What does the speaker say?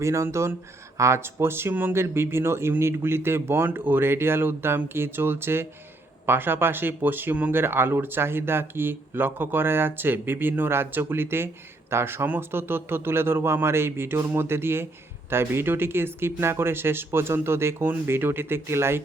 অভিনন্দন। আজ পশ্চিমবঙ্গের বিভিন্ন ইউনিটগুলিতে বন্ড ও রেডি আলুর দাম কী চলছে, পাশাপাশি পশ্চিমবঙ্গের আলুর চাহিদা কি লক্ষ্য করা যাচ্ছে বিভিন্ন রাজ্যগুলিতে, তার সমস্ত তথ্য তুলে ধরবো আমার এই ভিডিওর মধ্যে দিয়ে। তাই ভিডিওটিকে স্কিপ না করে শেষ পর্যন্ত দেখুন। ভিডিওটিতে একটি লাইক।